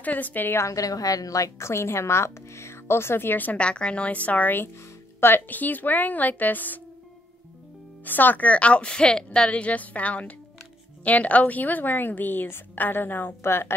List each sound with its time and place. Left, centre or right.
0.0 s a woman's voice: left
1.7 s a woman's voice: left
3.5 s a woman's voice: left
5.2 s a woman's voice: left
5.6 s a woman's voice: left
8.0 s a woman's voice: left
8.5 s speech: left
9.5 s a woman's voice: left